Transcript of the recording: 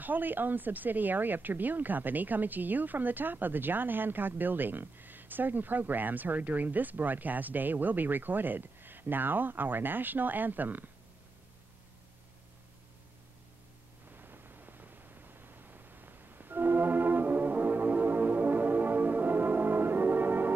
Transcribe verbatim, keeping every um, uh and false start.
Wholly owned subsidiary of Tribune Company, coming to you from the top of the John Hancock Building. Certain programs heard during this broadcast day will be recorded. Now, our national anthem.